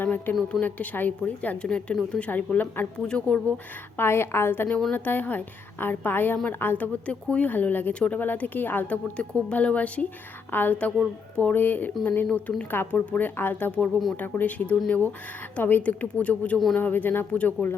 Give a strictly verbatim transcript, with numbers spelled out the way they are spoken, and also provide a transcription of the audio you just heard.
একটা নতুন একটা শাড়ি পরি, যার জন্য একটা নতুন শাড়ি পরলাম। আর পুজো করব, পায়ে আলতা নেবো না তাই হয়। আর পায়ে আমার আলতা পরতে খুবই ভালো লাগে, ছোটোবেলা থেকেই আলতা পরতে খুব ভালোবাসি। আলতা পরে মানে নতুন কাপড় পরে আলতা পরবো, মোটা করে সিঁদুর নেবো, তবেই তো একটু পুজো পুজো মনে হবে যে না পুজো করলাম।